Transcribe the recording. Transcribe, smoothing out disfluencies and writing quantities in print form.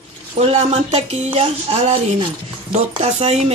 Con la mantequilla a la harina, 2 tazas y media.